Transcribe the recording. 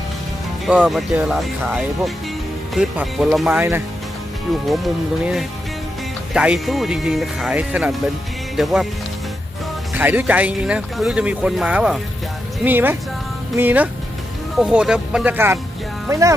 ก็มาเจอร้านขายพวก พืชผักผลไม้นะ อยู่หัวมุมตรงนี้นะ ใจสู้จริงๆนะขายขนาดเป็นเดี๋ยวว่า ขายด้วยใจจริงๆนะ ไม่รู้จะมีคนมาเปล่า มีไหม มีนะ โอ้โห แต่บรรยากาศไม่น่า